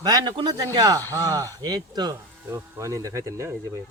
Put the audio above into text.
ভাই না কোন জানগা? হ্যাঁ, এই তো। ও অনেক দেখাইতেন না, এই যে ভাই।